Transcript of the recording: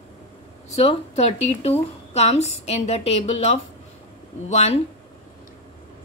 So 32 comes in the table of 1.